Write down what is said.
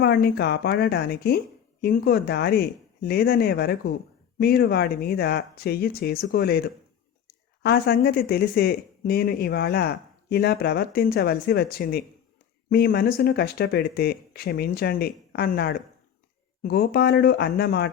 వాణ్ణి కాపాడటానికి ఇంకో దారి లేదనే వరకు మీరు వాడి మీద చెయ్యి చేసుకోలేదు. ఆ సంగతి తెలిసే నేను ఇవాళ ఇలా ప్రవర్తించవలసి వచ్చింది. మీ మనసును కష్టపెడితే క్షమించండి అన్నాడు. గోపాలుడు అన్నమాట.